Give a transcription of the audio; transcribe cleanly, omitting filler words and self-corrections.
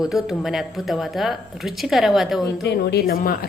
ತುಂಬಾನೇ ಅದ್ಭುತವಾದ ರುಚಿಕರವಾದ ಒಂದು ನೋಡಿ ನಮ್ಮ.